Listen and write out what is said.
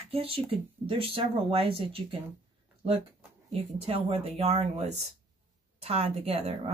I guess you could, there's several ways that you can look, you can tell where the yarn was tied together.